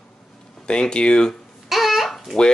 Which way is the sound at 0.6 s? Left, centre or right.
Left.